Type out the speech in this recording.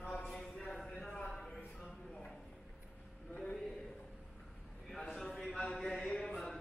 No, stai davanti perché sono più lunghi. Non è vero. Sono mal.